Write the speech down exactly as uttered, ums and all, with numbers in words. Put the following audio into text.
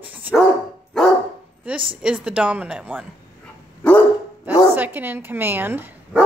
This is the dominant one. That's second in command.